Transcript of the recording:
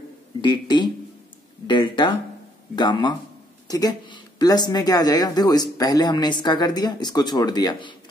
dt delta gamma, ठीक है। Plus में क्या आ जाएगा, देखो इस पहले हमने इसका कर दिया, इसको छोड़ दिया।